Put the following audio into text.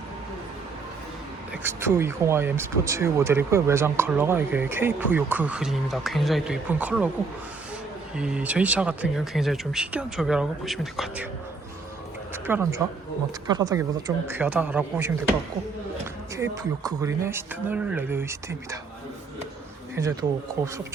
X2 205i M 스포츠 모델이고요. 외장 컬러가 이게 Cape York Green입니다. 굉장히 또 이쁜 컬러고 이 전시차 같은 경우는 굉장히 좀 희귀한 조합이라고 보시면 될 것 같아요. 특별한 조합? 뭐 특별하다기보다 좀 귀하다라고 보시면 될 것 같고, Cape York Green의 시트는 레드 시트입니다. 굉장히 또 고급스럽죠.